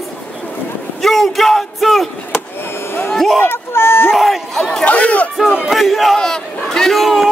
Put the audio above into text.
You got to walk right to be a.